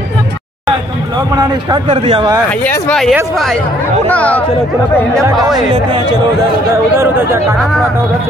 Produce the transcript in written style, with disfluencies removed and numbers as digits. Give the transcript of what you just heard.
तुम ब्लॉग बनाने स्टार्ट कर दिया भाई। यस भाई, यस भाई। चलो चलो लेते हैं, चलो उधर उधर उधर उधर जा, काटा पड़ा था उधर।